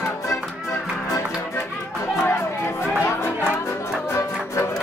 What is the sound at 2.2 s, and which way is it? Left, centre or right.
Chatter, left.